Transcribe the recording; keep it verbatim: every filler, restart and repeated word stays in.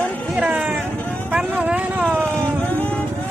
Pirang pan nó nó.